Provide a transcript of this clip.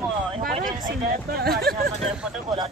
Bara sum ta.